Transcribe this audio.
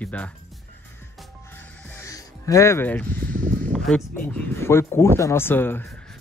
Que dá. É, velho. Foi curta a nossa.